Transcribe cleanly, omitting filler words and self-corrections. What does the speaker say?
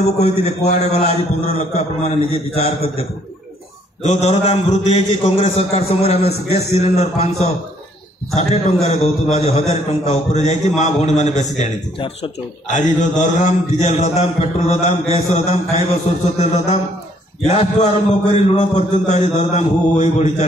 କହିଥିଲେ, କୁଆଡ଼େ ଗଲା ଆଜି 15 ଲକ୍ଷ? ଆପଣମାନେ ନିଜେ ବିଚାର କରି ଦେଖନ୍ତୁ। ଯୋଉ ଦରଦାମ ବୃଦ୍ଧି ହେଇଛି, କଂଗ୍ରେସ ସରକାର ସମୟରେ ଆମେ ଗ୍ୟାସ୍ ସିଲିଣ୍ଡର 560 ଟଙ୍କାରେ ଦଉଥିଲୁ, ଆଜି 1000 ଟଙ୍କା ଉପରେ ଯାଇଛି। ମା ଭଉଣୀମାନେ ବେଶୀ ଜାଣିଥିବେ। 414। ଆଜି ଯୋଉ ଦରଦାମ, ଡିଜେଲର ଦାମ, ପେଟ୍ରୋଲର ଦାମ, ଗ୍ୟାସର ଦାମ, ଖାଇବା ସୋରିଷ ତେଲର ଦାମ, ଗ୍ୟାସଠୁ ଆରମ୍ଭ କରି ଲୁଣ ପର୍ଯ୍ୟନ୍ତ ଆଜି ଦରଦାମ ହୁ ହୁ ହୋଇ ବଢି।